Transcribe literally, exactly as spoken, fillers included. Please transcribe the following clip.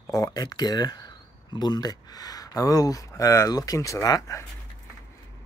Or Edgar Bundy. I will uh, look into that.